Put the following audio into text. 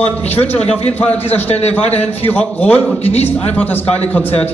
Und ich wünsche euch auf jeden Fall an dieser Stelle weiterhin viel Rock'n'Roll und genießt einfach das geile Konzert.